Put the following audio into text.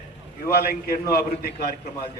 ఇవాళ ఇంకెన్నో అభివృద్ధి కార్యక్రమాలు.